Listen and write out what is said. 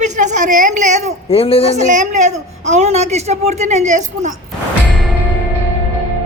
చూపించిన సార్, ఏం లేదు. ఏం లేదండి? అసలు ఏం లేదు. అవును, నాకు ఇష్టపూర్తి నేను చేసుకున్నా.